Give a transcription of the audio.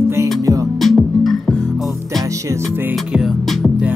Fame, yeah. All of that shit's fake, yeah.